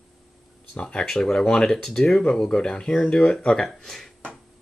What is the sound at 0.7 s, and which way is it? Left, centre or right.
Speech, left.